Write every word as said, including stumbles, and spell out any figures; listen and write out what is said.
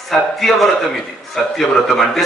సత్యవ్రతం ఇది. సత్యవ్రతం అంటే.